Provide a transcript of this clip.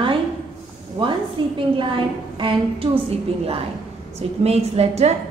Line, one sleeping line and two sleeping line. So it makes letter.